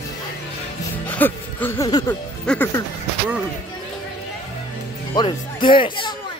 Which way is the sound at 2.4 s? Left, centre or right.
Centre.